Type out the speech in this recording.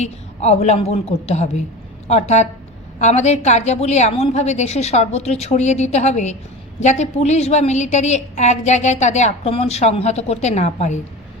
অবলম্বন করতে হবে। অর্থাৎ আমাদের কার্যাবলী এমনভাবে দেশের সর্বত্র ছড়িয়ে দিতে হবে যাতে পুলিশ বা মিলিটারি এক জায়গায় তাদের আক্রমণ সংহত করতে না পারে।